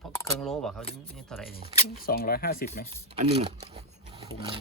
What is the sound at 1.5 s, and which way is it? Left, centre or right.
Speech, left.